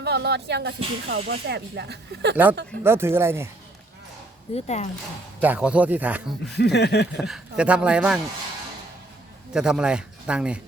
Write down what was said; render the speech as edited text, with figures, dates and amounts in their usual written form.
บอกรอเที่ยงกับสิกินเขาวบ่แซ่บอีกละ แล้วถืออะไรเนี่ย ซื้อตัง จ้ะขอโทษที่ถาม จะทำอะไรบ้าง จะทำอะไรตังเนี่ย